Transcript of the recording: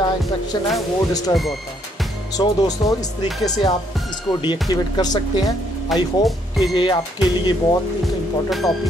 Interaction है वो disturb होता है। सो दोस्तों, इस तरीके से आप इसको डीएक्टिवेट कर सकते हैं। I hope कि ये आपके लिए बहुत एक इम्पोर्टेंट टॉपिक।